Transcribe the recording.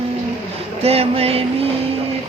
แต่ไม่มี